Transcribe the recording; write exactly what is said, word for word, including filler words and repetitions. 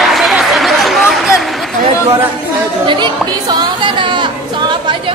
Saya juara. Saya juara. Jadi di soalnya ada soal apa aja?